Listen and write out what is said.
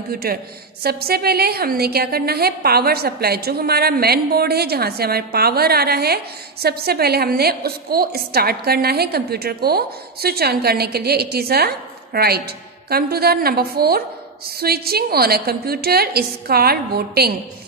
Computer. सबसे पहले हमने क्या करना है, पावर सप्लाई, जो हमारा मेन बोर्ड है जहां से हमारे पावर आ रहा है, सबसे पहले हमने उसको स्टार्ट करना है कंप्यूटर को स्विच ऑन करने के लिए। It is a right. Come to the number 4, switching on a computer is called booting.